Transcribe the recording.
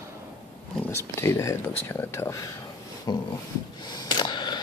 And this potato head looks kind of tough.